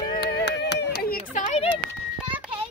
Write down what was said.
Are you excited?